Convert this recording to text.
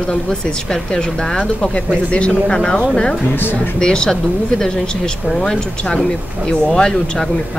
Ajudando vocês. Espero ter ajudado. Qualquer coisa deixa no canal, né? Isso. Deixa a dúvida, a gente responde. Eu olho, o Thiago me